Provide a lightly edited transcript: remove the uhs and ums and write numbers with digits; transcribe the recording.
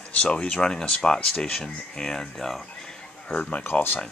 So he's running a spot station and heard my call sign.